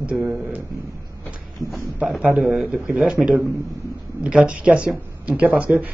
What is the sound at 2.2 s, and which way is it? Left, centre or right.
A man's voice, centre.